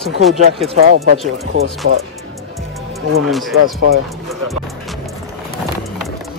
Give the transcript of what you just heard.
Some cool jackets, but out of budget of course, but women's, that's fire.